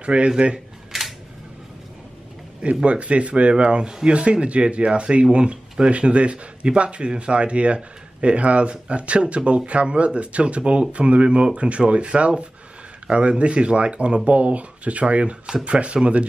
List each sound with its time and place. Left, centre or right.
0.0 s speech: right
0.9 s camera: centre
2.6 s speech: right